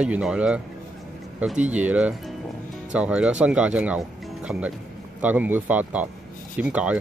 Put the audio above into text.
原來咧有啲嘢咧就係咧新界隻牛勤力，但係佢唔會發達，點解啊？